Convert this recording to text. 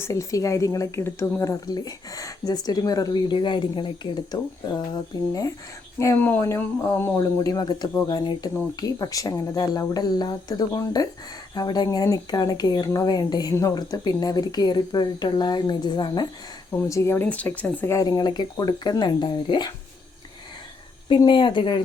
Selfie കാര്യങ്ങളൊക്കെ എടുത്തു. മിററിൽ just ഒരു മിറർ വീഡിയോ കാര്യങ്ങളൊക്കെ എടുത്തു. പിന്നെ മോനും മോളും കൂടി അകത്ത് പോകാനായിട്ട് നോക്കി. പക്ഷെ അങ്ങനെ അത് അലൗഡ് അല്ലാത്തത് കൊണ്ട് അവിടെ എങ്ങനെ നിൽക്കുകയാണ്, കയറണോ വേണ്ടേ എന്നോർത്ത്. പിന്നെ അവർ കയറിപ്പോയിട്ടുള്ള ഇമേജസാണ്. ഉമ്മച്ചിക്ക് അവിടെ ഇൻസ്ട്രക്ഷൻസ് കാര്യങ്ങളൊക്കെ കൊടുക്കുന്നുണ്ട് അവർ. പിന്നെ അത് കഴിഞ്ഞ്.